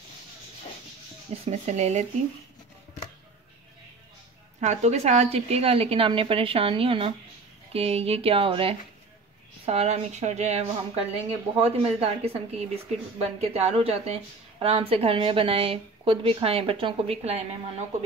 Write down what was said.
इसमें से ले लेती हूँ। हाथों के साथ चिपकेगा, लेकिन आपने परेशान नहीं होना कि ये क्या हो रहा है। सारा मिक्सचर जो है वो हम कर लेंगे। बहुत ही मज़ेदार किस्म की बिस्किट बन के तैयार हो जाते हैं। आराम से घर में बनाएं, खुद भी खाएं, बच्चों को भी खिलाएं, मेहमानों को भी।